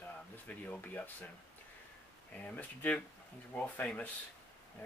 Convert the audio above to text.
This video will be up soon. And Mr. Duke, he's world famous.